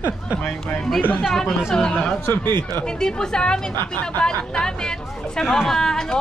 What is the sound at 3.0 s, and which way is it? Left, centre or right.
A woman's voice, centre.